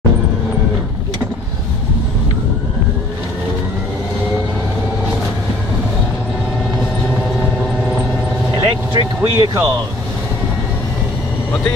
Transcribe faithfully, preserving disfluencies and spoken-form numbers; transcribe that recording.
Electric vehicle. What?